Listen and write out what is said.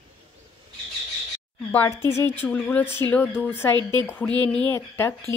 বাড়তি যেই চুলগুলো ছিল দু সাইড দিয়ে ঘুরিয়ে নিয়ে একটা ক্লিপ।